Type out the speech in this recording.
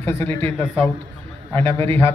Facility in the south, and I'm very happy.